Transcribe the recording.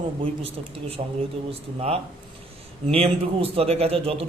বই পুস্তক থেকে সংগৃহীত বস্তু না। নিয়মটুকু উস্তাদের কাছে যত।